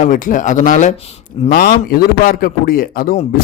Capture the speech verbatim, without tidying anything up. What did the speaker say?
வீட்டில். அதனால் நாம் எதிர்பார்க்கக்கூடிய, அதுவும்.